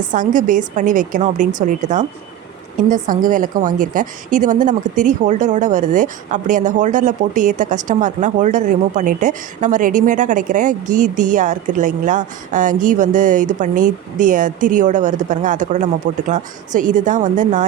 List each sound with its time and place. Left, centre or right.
0.1 s a woman's voice: right